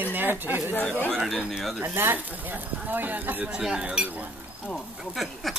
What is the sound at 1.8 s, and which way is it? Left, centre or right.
Speech, right.